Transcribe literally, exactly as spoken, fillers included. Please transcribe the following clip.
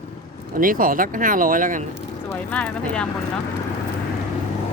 อันนี้ขอสักห้าร้อยแล้วกัน สวยมากนะพญามนเนาะ